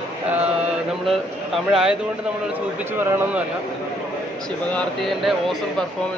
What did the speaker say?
നമ്മൾ തമിഴായതുകൊണ്ട് നമ്മളൊരു സൂചിപ്പിച്ച് പറയണമെന്നല്ല, ശിവകാർത്തികേയന്റെ awesome performance.